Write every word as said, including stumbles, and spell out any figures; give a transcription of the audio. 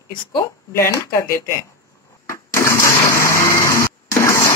इसको ब्लेंड कर लेते हैं।